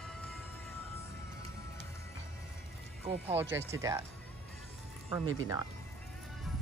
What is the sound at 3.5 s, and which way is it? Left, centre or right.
Speech, centre.